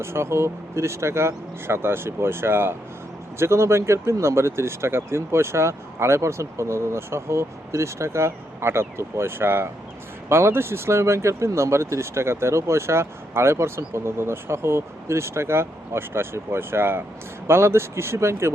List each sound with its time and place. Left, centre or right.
0.0 s speech: right